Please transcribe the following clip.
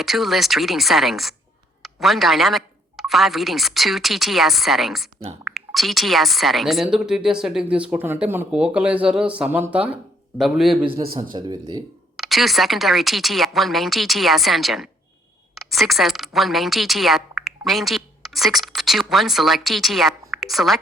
2 list reading settings. 1 dynamic. 5 readings. 2 TTS settings. TTS settings. నేను ఎందుకు TTS setting తీసుకుంటున్నానంటే మనకు వోకలైజర్ Samantha WA business అని చదివింది. 2 secondary TTS. 1 main TTS engine. 6 S. 1 main TTS. Main T. 6 2 1 select TTS. Select.